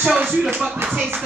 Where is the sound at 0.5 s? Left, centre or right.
Right.